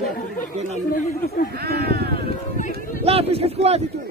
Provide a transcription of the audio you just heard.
Lapis kas kuat itu.